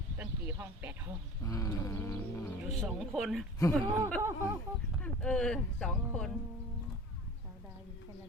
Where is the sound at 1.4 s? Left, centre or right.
Centre.